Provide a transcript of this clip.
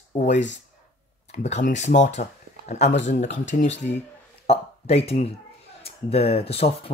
Always becoming smarter, and Amazon are continuously updating the software.